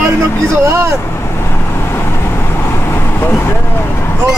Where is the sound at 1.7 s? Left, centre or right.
Left.